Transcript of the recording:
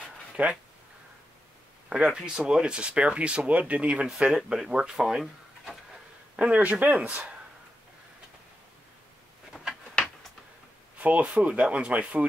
Okay. I got a piece of wood. It's a spare piece of wood. Didn't even fit it, but it worked fine. And there's your bins. Full of food. That one's my food.